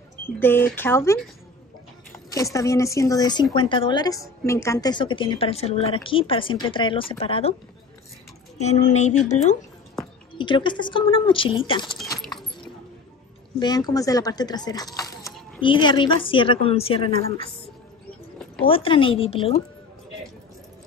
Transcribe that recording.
De Calvin. Esta viene siendo de 50 dólares. Me encanta eso que tiene para el celular aquí, para siempre traerlo separado. En un navy blue. Y creo que esta es como una mochilita. Vean cómo es de la parte trasera. Y de arriba cierra con un cierre nada más. Otra navy blue.